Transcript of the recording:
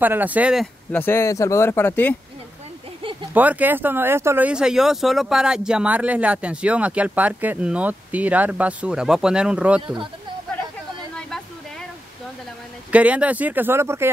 Para la sede de El Salvador es para ti. Porque esto lo hice yo solo para llamarles la atención aquí al parque, no tirar basura. Voy a poner un rótulo. Pero es que como no hay basureros, ¿dónde la van a echar? Queriendo decir que solo porque